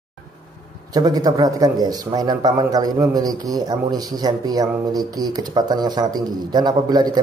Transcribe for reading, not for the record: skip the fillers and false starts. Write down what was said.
Coba kita perhatikan guys, mainan paman kali ini memiliki amunisi senpi yang memiliki kecepatan yang sangat tinggi. Dan apabila ditembak